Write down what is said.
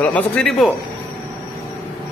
Masuk sini, Bu.